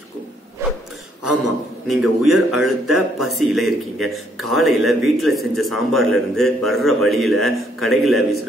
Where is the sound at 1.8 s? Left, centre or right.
Centre.